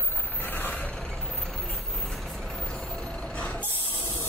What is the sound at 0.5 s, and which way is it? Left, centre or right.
Vehicle, left.